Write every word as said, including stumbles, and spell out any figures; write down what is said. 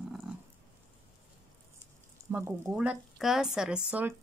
Magugulat ka sa result.